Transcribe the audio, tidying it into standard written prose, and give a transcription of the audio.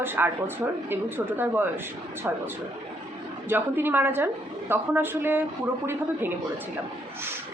8 বছর এবং ছোটটার বয়স 6 বছর। যখন তিনি মারা যান তখন আসলে পুরোপুরিভাবে ভেঙে পড়েছিলাম।